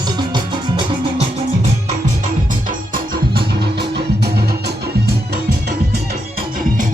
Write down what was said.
(no speech)